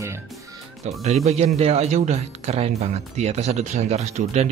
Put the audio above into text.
Ya. Tuh, dari bagian dial aja udah keren banget. Di atas ada tulisan Charles Jourdan, di